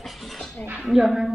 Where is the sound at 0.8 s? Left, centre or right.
Centre.